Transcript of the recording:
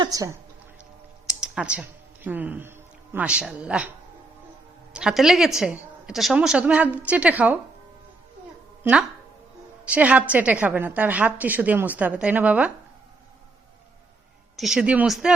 আচ্ছা আচ্ছা, মাশাআল্লাহ। হাতে লেগেছে, এটা সমস্যা। তুমি হাত চেটে খাও না, সে হাত চেটে খাবে না, তার হাত টিস্যু দিয়ে মুছতে হবে, তাই না বাবা? টিস্যু দিয়ে মুছতে।